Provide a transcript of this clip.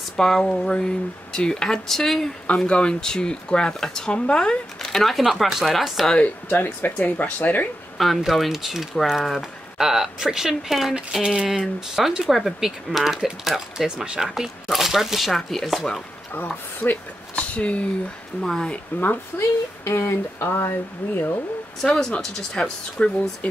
Spiral room to add to. I'm going to grab a Tombow, and I cannot brush later, so don't expect any brush lettering. I'm going to grab a friction pen and I'm going to grab a Bic marker. Oh, there's my Sharpie. So I'll grab the Sharpie as well. I'll flip to my monthly and I will, so as not to just have scribbles in